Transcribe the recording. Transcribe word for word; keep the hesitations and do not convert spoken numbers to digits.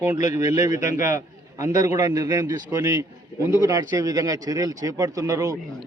అకౌంట్లోకి వెళ్లే విధంగా అందరూ కూడా నిర్ణయం తీసుకొని ముందుకు నడిచే విధంగా చర్యలు చేపడుతున్నారు.